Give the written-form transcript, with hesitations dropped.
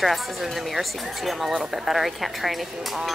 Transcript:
Dresses in the mirror so you can see them a little bit better. I can't try anything on.